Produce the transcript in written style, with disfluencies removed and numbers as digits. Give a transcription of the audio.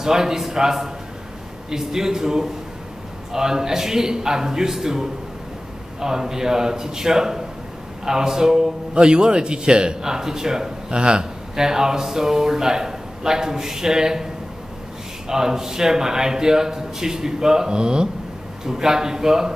Join this class is due to actually I'm used to be a teacher. I also Oh, you were a teacher. Teacher. Then I also like to share my idea to teach people, to guide people.